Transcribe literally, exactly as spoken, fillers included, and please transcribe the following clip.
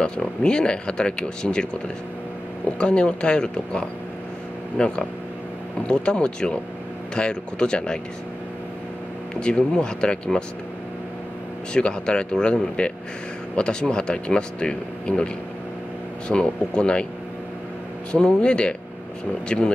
はその見えない働きを信じることです。お金を頼るとか、なんかぼたもちを頼ることじゃないです。自分も働きますと。主が働いておられるので私も働きますという祈り、その行い、その上でその自分の